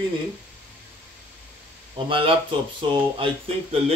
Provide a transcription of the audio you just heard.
On my laptop, so I think the